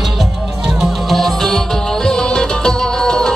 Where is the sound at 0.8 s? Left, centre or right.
Centre.